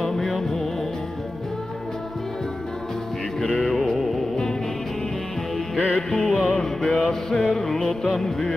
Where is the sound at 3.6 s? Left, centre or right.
Centre.